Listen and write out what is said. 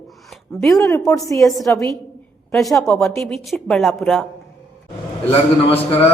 Bureau report CS Ravi, Prajapower TV, Chikkaballapur. ಎಲ್ಲರಿಗೂ ನಮಸ್ಕಾರ.